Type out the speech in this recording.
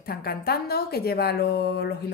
Está encantando, que lleva los hilos.